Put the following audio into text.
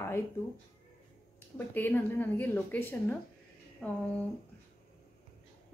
ಆಯಿತು. ಬಟ್ ಏನಂದರೆ ನನಗೆ ಲೊಕೇಶನ್ನು.